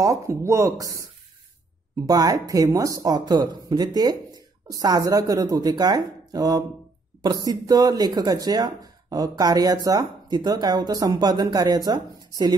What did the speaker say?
Of works by famous author, म्हणजे ते साजरा करत होते काय, प्रसिद्ध लेखकाच्या कार्याचा. तिथं काय होतं, संपादन कार्याचा.